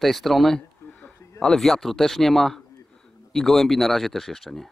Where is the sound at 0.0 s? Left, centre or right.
Centre.